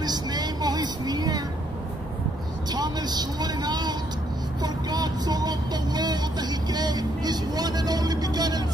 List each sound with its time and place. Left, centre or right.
0.0 s vehicle: centre
2.7 s vehicle: centre